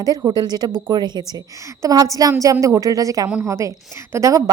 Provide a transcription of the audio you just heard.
আমাদের হোটেল যেটা বুক করে রেখেছে। তো ভাবছিলাম যে আমাদের হোটেলটা যে কেমন হবে। তো দেখো।